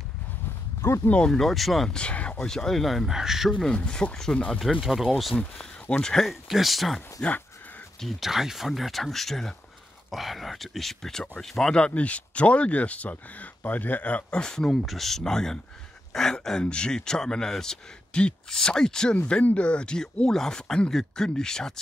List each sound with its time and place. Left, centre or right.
0.8 s speech: left
1.4 s speech: centre
1.9 s speech: left; by 3.5 s centre
3.7 s speech: left
4.8 s speech: centre
5.6 s speech: centre
6.2 s speech: centre
7.2 s speech: centre
8.0 s speech: centre
11.7 s speech: left
14.4 s speech: centre
19.4 s speech: left